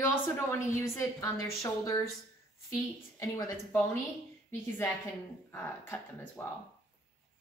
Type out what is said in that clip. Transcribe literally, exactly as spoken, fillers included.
You also don't want to use it on their shoulders, feet, anywhere that's bony, because that can uh, cut them as well.